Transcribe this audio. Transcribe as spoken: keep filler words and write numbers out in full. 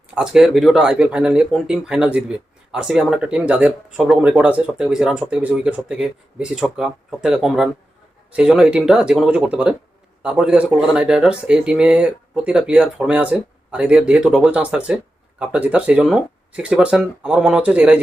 আজকের ভিডিওটা IPL final নিয়ে, কোন টিম ফাইনাল জিতবে। আরসিবি এমন একটা টিম যাদের সব রকম রেকর্ড আছে, সবথেকে বেশি রান, সবথেকে বেশি উইকেট, সবথেকে বেশি ছক্কা, সবথেকে কম রান। সেই জন্য এই টিমটা যে কোনো কিছু করতে পারে। তারপর যদি আসে কলকাতা নাইট রাইডার্স, এই টিমে প্রতিটা প্লেয়ার ফর্মে আছে, আর এদের যেহেতু ডবল চান্স থাকছে কাপটা জেতার, সেই জন্য সিক্সটি পার্সেন্ট আমার মনে হচ্ছে যে এরাই।